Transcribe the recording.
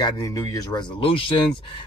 Got any New Year's resolutions?